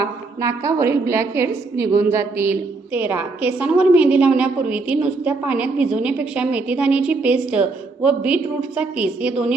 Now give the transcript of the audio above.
नाकावरील blackheads निघून जातील. 13. केसांवर मेहंदी लावण्यापूर्वी ती नुसत्या पाण्यात भिजवण्यापेक्षा मेथीदाण्याची पेस्ट व बीटरूटचा किस हे दोन्ही.